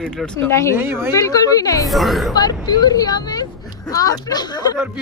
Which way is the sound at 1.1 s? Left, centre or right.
Centre.